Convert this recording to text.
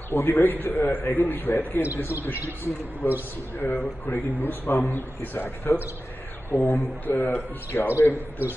Und ich möchte eigentlich weitgehend das unterstützen, was Kollegin Nussbaum gesagt hat. Und ich glaube, dass